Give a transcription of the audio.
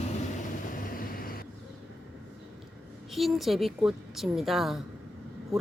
흰 제비꽃입니다.